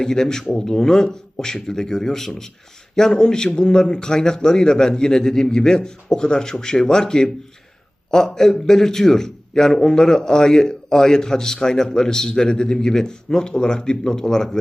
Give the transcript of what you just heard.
Sergilemiş olduğunu o şekilde görüyorsunuz. Yani onun için bunların kaynaklarıyla ben yine dediğim gibi o kadar çok şey var ki belirtiyor. Yani onları ayet, hadis kaynakları sizlere dediğim gibi not olarak, dipnot olarak.